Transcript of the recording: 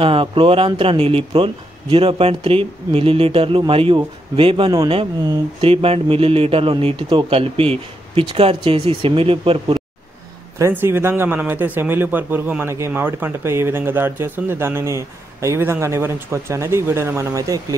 క్లోరాంత్రానిలిప్రోల్ 0.3 మిల్లీలీటర్లు మరియు వేప నూనె 3 మిల్లీలీటర్లు నీటితో కలిపి పిచికారి చేసి సెమీలూపర్ పురుగు. ఫ్రెండ్స్, ఈ విధంగా మనమైతే సెమీలూపర్ పురుగు మనకి మామిడి పంటపై ఏ విధంగా దాడి చేస్తుంది, దానిని ఏ విధంగా నివారించుకోవచ్చు అనేది ఈ వీడియోని మనమైతే.